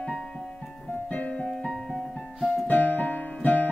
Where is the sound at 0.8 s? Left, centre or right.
Left.